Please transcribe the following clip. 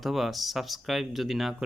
অথবা সাবস্ক্রাইব যদি না করে।